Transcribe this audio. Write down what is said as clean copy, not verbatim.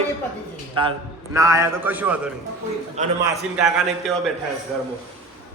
તાર ના આયા તો કશું વાંધો નહીં. અને માસી કાકાને તેવા બેઠા છે ઘરમાં.